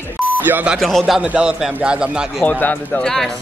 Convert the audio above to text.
Yo, I'm about to hold down the Della fam, guys. I'm not getting out. Hold down the Della fam.